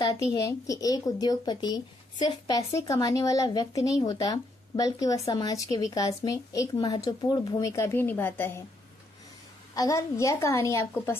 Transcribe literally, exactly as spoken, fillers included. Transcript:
बताती है कि एक उद्योगपति सिर्फ पैसे कमाने वाला व्यक्ति नहीं होता, बल्कि वह समाज के विकास में एक महत्वपूर्ण भूमिका भी निभाता है। अगर यह कहानी आपको पसंद।